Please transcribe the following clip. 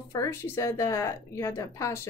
First, you said that you had to have passion.